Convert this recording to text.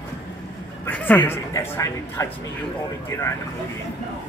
But seriously, next time you touch me, you owe me dinner at the movie.